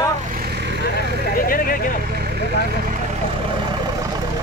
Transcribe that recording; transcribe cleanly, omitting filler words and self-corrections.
घे.